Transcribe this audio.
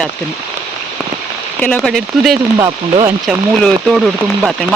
ಆತುಂಡು. ಕೆಲವು ಕಡೆ ತುದೆ ತುಂಬ ಆಪುಂಡು, ಅಂಚ ಮೂಲು ತೋಡುಡು ತುಂಬ ಆತುಂಡು.